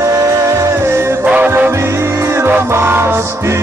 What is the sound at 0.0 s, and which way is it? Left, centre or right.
Music, right.